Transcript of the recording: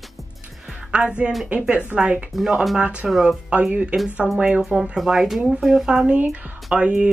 As in, if it's like not a matter of, are you in some way or form providing for your family? Are you